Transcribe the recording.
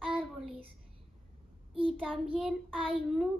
Árboles. Y también hay muchos.